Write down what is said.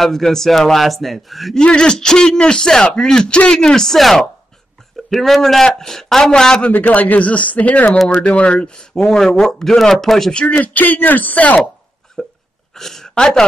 Was going to say our last name. You're just cheating yourself. You're just cheating yourself. You remember that? I'm laughing because I can just hear him when we're doing our push-ups. You're just cheating yourself. I thought